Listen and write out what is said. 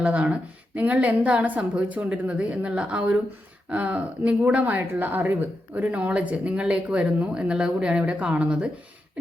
എന്നുള്ളതാണ്. നിങ്ങളിൽ എന്താണ് സംഭവിച്ചുകൊണ്ടിരുന്നത് എന്നുള്ള ആ ഒരു നിഗൂഢമായിട്ടുള്ള അറിവ്, ഒരു നോളജ് നിങ്ങളിലേക്ക് വരുന്നു എന്നുള്ളത് കൂടിയാണ് ഇവിടെ കാണുന്നത്.